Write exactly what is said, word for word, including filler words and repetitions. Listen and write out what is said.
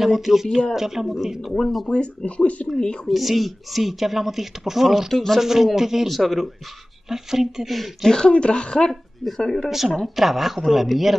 Hablamos de esto, ya hablamos de esto. Bueno, no puede, no puede ser mi hijo. Sí, sí, ya hablamos de esto, por favor. No, no estoy No al usándolo como frente de él. excusa, pero No al frente de él. Ya. Déjame trabajar. Déjame trabajar. Eso no es un trabajo, por la mierda.